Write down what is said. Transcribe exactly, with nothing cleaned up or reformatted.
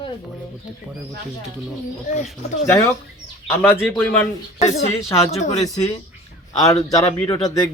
পরবর্তী পরবর্তী যদি কোনো অপারেশন। যাই হোক, আমরা যে পরিমাণ পেয়েছি সাহায্য করেছি, আর যারা ভিডিওটা দেখ।